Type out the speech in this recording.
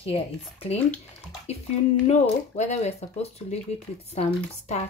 Here is clean. If you know whether we're supposed to leave it with some starch.